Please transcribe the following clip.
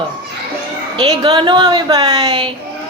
એ ગ નો આવે ભાઈ.